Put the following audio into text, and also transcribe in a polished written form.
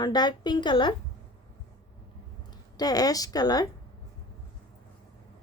Dark pink colour, এটা ash colour.